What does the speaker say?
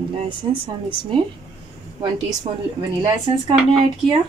Vanilla essence हम इसमें 1 teaspoon vanilla essence का हमने ऐड किया।